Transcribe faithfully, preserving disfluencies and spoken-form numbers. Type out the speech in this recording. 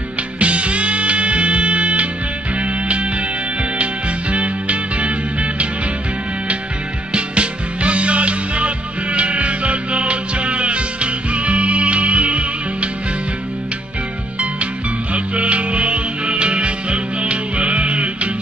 I've got nothing, I've no chance to lose. I feel lonely, there's no way to